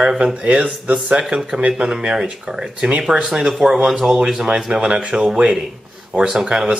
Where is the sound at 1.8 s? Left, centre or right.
Right.